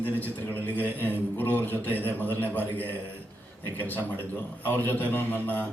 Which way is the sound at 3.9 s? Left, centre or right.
Left.